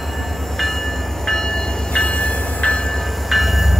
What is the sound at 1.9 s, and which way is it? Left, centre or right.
Train, left.